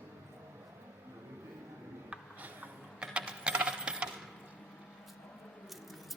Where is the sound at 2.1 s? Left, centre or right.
Right.